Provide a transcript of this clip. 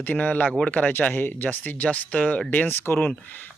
पद्धतीनं लागवड करायची आहे. जास्तीत जास्त डेन्स करून.